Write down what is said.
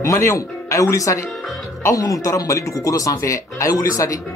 Maliyɛnw, a ye wuli sa dɛ. Aw minnu taara Mali dugukolo sanfɛ, a ye wuli sa dɛ.